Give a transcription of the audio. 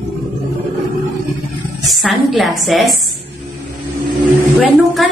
Sunglasses, wenno.